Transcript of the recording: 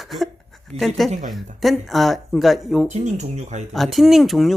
이게 텐텐? 텐텐 가이드입니다. 그러니까 요 틴닝 종류 가이드. 아, 틴닝 종류.